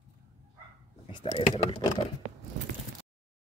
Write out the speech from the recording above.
Ahí está, ya cerró el portal.